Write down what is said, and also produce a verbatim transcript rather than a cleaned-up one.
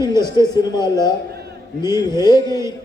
ಅಷ್ಟೇ ಸಿನಿಮಾ ಅಲ್ಲ, ನೀವು ಹೇಗೆ.